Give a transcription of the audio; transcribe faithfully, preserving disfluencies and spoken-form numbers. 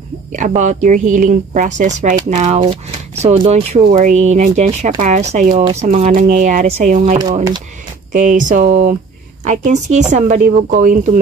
About your healing process right now. So, don't you worry. Nandyan siya para sa'yo sa mga nangyayari sa'yo ngayon. Okay, so, I can see somebody will going to.